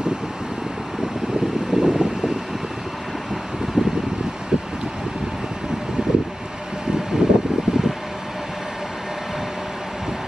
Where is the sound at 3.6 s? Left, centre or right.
Centre.